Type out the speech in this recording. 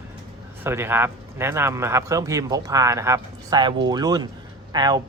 สวัสดีครับ แนะนำนะครับเครื่องพิมพ์พกพานะครับแซวูรุ่น L